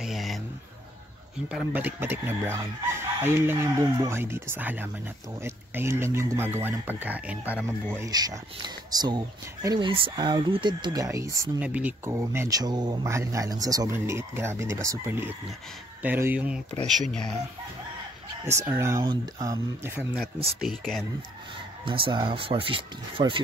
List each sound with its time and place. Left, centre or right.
0.0 s music: centre
1.5 s speech: centre
18.7 s speech: centre
21.8 s speech: right